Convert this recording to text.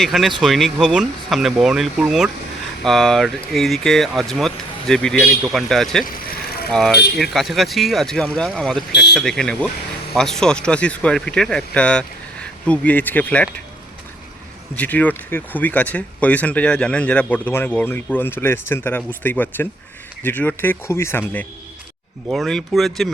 এখানে সৈনিক ভবন, সামনে বড়নীলপুর মোড়, আর এইদিকে আজমত যে বিরিয়ানির দোকানটা আছে। আর এর কাছাকাছি আজকে আমরা আমাদের ফ্ল্যাটটা দেখে নেব। 588 স্কোয়ার ফিটের একটা 2 BHK flat, GT road থেকে খুবই কাছে। পজিশনটা যারা জানেন, যারা বর্ধমানে বড়নীলপুর অঞ্চলে এসছেন তারা বুঝতেই পারছেন, জিটি রোড থেকে খুবই সামনে। বড়নীলপুরের যে